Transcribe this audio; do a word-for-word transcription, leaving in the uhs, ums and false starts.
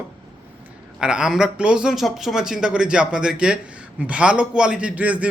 আর আমরা ক্লোজন সবসময় চিন্তা করি যে আপনাদেরকে ভালো কোয়ালিটির ড্রেস দিব।